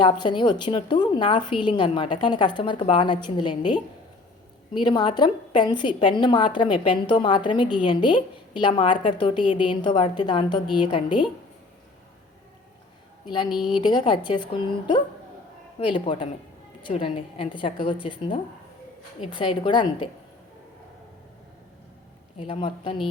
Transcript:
Gaps అనేవి వచ్చినట్టు నా ఫీలింగ్ అనమాట. కానీ కస్టమర్కి బాగా నచ్చిందిలేండి. మీరు మాత్రం పెన్తో మాత్రమే గీయండి. ఇలా మార్కర్ తోటి దేంతో పడితే దాంతో గీయకండి. ఇలా నీట్గా కట్ చేసుకుంటూ వెళ్ళిపోవటమే. చూడండి ఎంత చక్కగా వచ్చేసిందో. ఇటు సైడ్ కూడా అంతే, ఇలా మొత్తం.